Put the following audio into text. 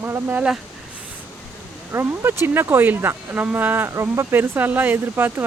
மலை மேலே ரொம்ப சின்ன கோயில் தான். நம்ம ரொம்ப பெருசாலாம் எதிர்பார்த்து.